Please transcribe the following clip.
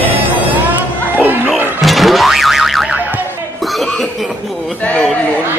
Oh no! No, no, no.